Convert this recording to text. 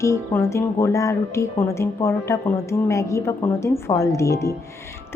কোনো দিন গোলা রুটি, কোনো দিন পরোটা, কোনো দিন ম্যাগি বা কোনো দিন ফল দিয়ে দিই। তো।